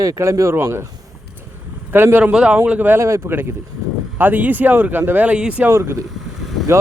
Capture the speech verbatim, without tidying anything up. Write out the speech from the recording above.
கிளம்பி வருவாங்க. கிளம்பி வரும்போது அவங்களுக்கு வேலை வாய்ப்பு கிடைக்குது. அது ஈஸியாகவும் இருக்குது, அந்த வேலை ஈஸியாகவும் இருக்குது.